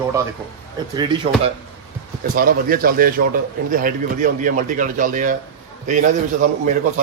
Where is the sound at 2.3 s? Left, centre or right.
Right.